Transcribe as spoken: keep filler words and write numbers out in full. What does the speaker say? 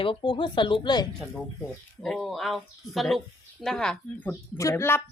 บ่ปูคือสรุปเลย สรุปโลด โอ้เอาสรุปนะคะ ผู้ผู้ใด ชุดลับ